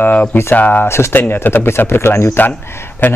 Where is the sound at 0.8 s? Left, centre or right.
Left.